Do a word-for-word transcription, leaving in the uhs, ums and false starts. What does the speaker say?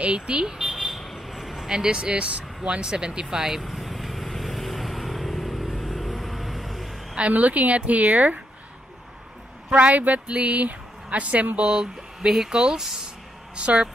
eighty, and this is one seventy-five. I'm looking at here privately assembled vehicles, surplus.